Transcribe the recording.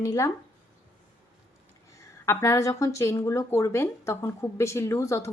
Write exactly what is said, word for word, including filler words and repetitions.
নিলাম। আপনারা যখন চেইনগুলো করবেন তখন খুব বেশি লুজ অথবা